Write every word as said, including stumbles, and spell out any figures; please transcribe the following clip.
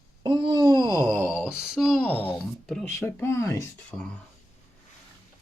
O, są, proszę Państwa.